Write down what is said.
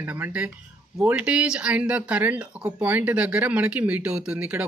అంటే voltage and the current ఒక point దగ్గర మనకి మీట్ అవుతుంది. ఇక్కడ.